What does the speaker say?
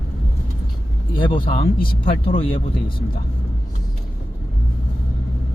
예보상 28도로 예보되어 있습니다.